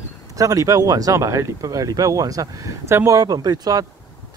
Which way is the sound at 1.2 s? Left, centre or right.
Right.